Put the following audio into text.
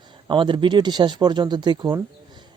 আমাদের ভিডিওটি শেষ পর্যন্ত দেখুন।